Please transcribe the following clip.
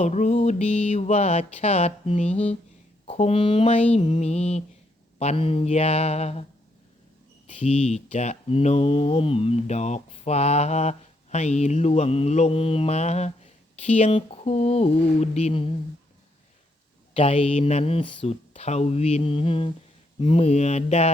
รู้ดีว่าชาตินี้คงไม่มีปัญญา ที่จะโน้มดอกฟ้าให้ล่วงลงมาเคียงคู่ดิน ใจนั้นสุดทวิน เมื่อได้